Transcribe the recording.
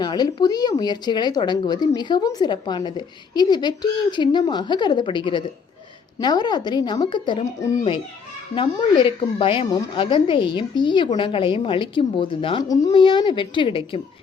நாளில் புதிய முயற்சிகளை தொடங்குவது மிகவும் சிறப்பானது. இது வெற்றியின் சின்னமாக கருதப்படுகிறது. நவராத்திரி நமக்கு தரும் உண்மை, நம்முள் இருக்கும் பயமும் அகந்தையையும் தீய குணங்களையும் அழிக்கும் போதுதான் உண்மையான வெற்றி கிடைக்கும்.